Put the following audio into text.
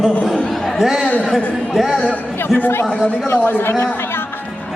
แย่เลยแย่เลยทีมหมูป่าตอนนี้ก็รออยู่นะฮะ